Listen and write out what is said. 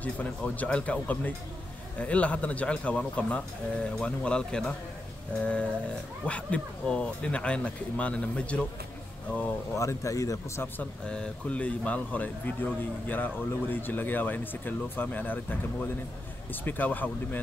Jiifanin oo jacaylka u qabnay. Ilaa haddana jacaylka waan u qabnaa. Waa nin walaalkeen ah. Wax dhib oo dhinaceenna ka imaanayna ma jiro oo arrintaa iyada ku saabsan. Kolley maalin hore videogii yaraa oo la wareeji laga yaabaa in si kale loo fahmay. Ani arrintaa kama wadanin. Speaker waxa uu dhimeen.